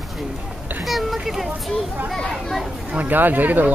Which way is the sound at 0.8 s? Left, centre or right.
Centre.